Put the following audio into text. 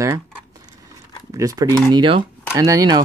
There, which is pretty neato. And then, you know,